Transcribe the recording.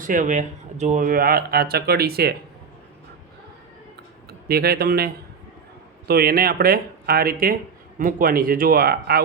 છે. હવે જો હવે આ ચકડી છે, દેખાય તમને? તો એને આપણે આ રીતે મૂકવાની છે. જો આ.